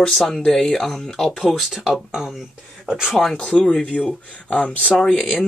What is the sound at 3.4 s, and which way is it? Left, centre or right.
Speech, left.